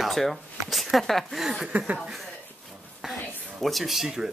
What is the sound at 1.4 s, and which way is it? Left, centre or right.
Speech, centre.